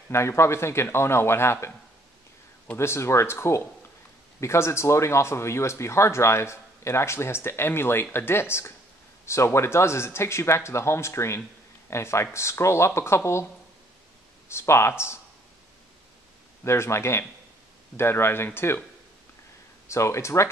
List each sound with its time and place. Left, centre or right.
0.1 s speech: left
2.7 s speech: left
14.5 s speech: left
16.6 s speech: left
19.9 s speech: left